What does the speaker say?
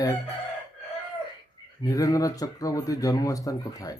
1, নীরেন্দ্রনাথ চক্রবর্তীর জন্মস্থান কোথায়?